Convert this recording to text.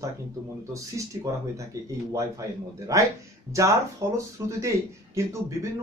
কিন্তু মূলত সৃষ্টি করা হয়ে থাকে এই ওয়াইফাই এর মধ্যে, রাইট? যার ফলশ্রুতিতেই কিন্তু বিভিন্ন